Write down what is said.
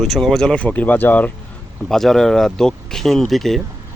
রূপগঞ্জ উপজেলার ফকির বাজারের দক্ষিণ দিকে।